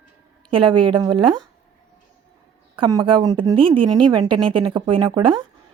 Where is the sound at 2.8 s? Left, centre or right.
Centre.